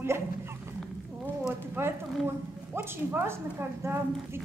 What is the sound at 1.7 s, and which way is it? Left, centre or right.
Speech, right.